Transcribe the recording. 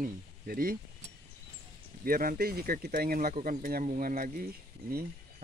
Jadi biar nanti jika kita ingin melakukan penyambungan lagi, ini.